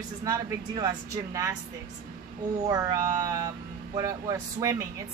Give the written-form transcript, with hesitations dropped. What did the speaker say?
It's not a big deal as gymnastics or swimming. It's